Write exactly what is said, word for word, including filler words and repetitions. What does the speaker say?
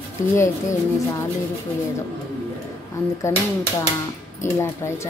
Tea అయితే ఎన్నిసార్లు ఇరిగిపోయేదో, అందుకని ఇంకా ఇలా ట్రై.